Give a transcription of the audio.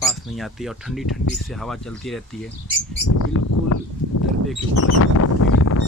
पास नहीं आती और ठंडी ठंडी से हवा चलती रहती है। बिल्कुल दरबे के ऊपर।